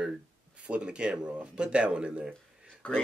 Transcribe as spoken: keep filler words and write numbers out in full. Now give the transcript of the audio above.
Flipping the camera off. Put that one in there. Great.